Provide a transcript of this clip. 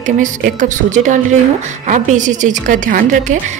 मैं 1 कप सूजी डाल रही हूँ। आप भी इसी चीज़ का ध्यान रखें।